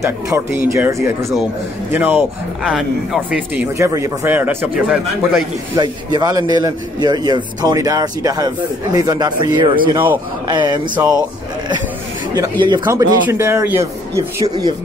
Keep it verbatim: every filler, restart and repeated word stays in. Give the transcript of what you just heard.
That thirteen jersey, I presume, you know, and or fifteen, whichever you prefer. That's up to yourself. But like, like you've Alan Dillon, you, you've Tony Darcy that have lived on that for years, you know. Um, so you know, you, you've competition there. You've you've you've.